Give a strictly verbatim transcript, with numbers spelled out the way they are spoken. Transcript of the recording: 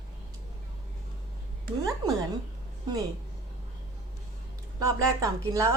เหมือนเหมือน นี่ รอบแรกต่ำกินแล้ว